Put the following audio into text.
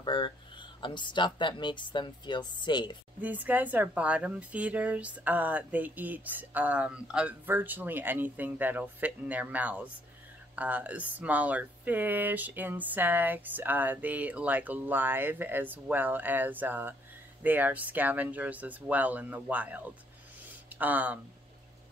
Stuff that makes them feel safe. These guys are bottom feeders. They eat virtually anything that'll fit in their mouths. Smaller fish, insects, they like live, as well as they are scavengers as well in the wild.